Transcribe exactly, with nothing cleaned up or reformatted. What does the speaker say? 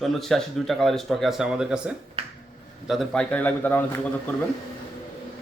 চুয়ান্ন ছিয়াশি দুইটা কালার স্টকে আছে আমাদের কাছে। যাদের পাইকারি লাগবে তারা আমাদের যোগাযোগ করবেন।